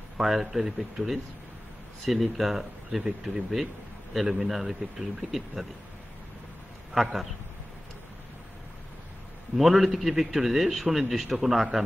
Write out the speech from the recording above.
Fire clay refractories, silica refractory brick, alumina refractory brick ইত্যাদি। আকার। Monolithic রিফ্র্যাক্টরিজের সুনির্দিষ্ট কোনো আকার।